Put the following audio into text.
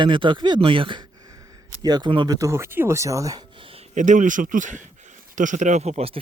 Не так видно, як воно би того хотілося, але я дивлюсь, щоб тут то, що треба попасти.